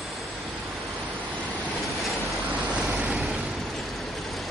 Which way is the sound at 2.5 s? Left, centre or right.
Right.